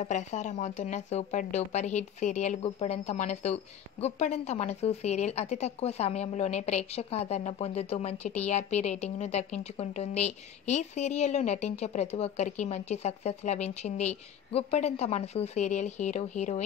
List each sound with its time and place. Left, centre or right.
0.0 s speech: left